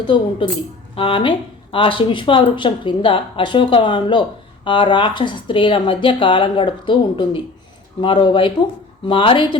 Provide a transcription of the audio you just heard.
ఉంటుంది. ఆమె ఆ శింశుపా వృక్షం క్రింద అశోకవనంలో ఆ రాక్షస స్త్రీల మధ్య కాలం గడుపుతూ ఉంటుంది. మరోవైపు మారీచుడు.